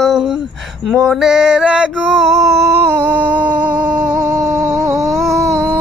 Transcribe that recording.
মনের আগুন।